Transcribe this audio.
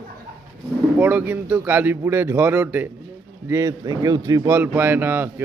বড় কিন্তু কালীপুরে ঝড় ওঠে যে কেউ ত্রিপল পায় না, কেউ।